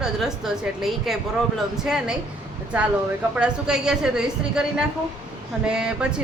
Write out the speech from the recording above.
જ રસ્તો છે, એટલે એ કંઈ પ્રોબ્લેમ છે નહીં. ચાલો, હવે કપડાં સુકાઈ ગયા છે તો ઇસ્ત્રી કરી નાખું અને પછી.